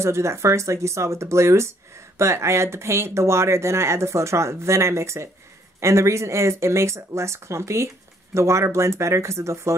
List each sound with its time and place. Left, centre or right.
0.0 s speech: right